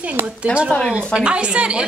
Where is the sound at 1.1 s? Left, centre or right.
Right.